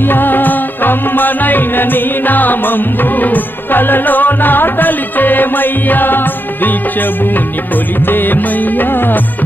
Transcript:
కమ్మనైన నీ నామంబు కలలో నా తలిచేమయ్యా. దీక్షభూని కొలిచేమయ్యా.